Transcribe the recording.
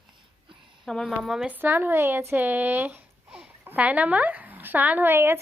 আমার মামামের স্নান হয়ে গেছে, তাই না মা? স্নান হয়ে গেছে।